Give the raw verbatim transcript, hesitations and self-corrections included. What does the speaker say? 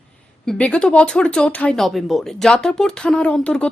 বিগত বছর চৌঠাই নভেম্বর যাত্রাপুর থানার অন্তর্গত।